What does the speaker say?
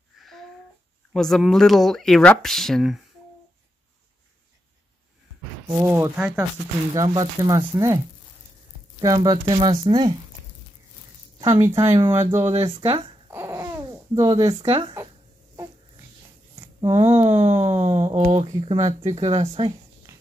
Was a little eruption. おお、タイタス君頑張ってますね。頑張ってますね。 Tummy time はどうですか？どうですか？おー、大きくなってください。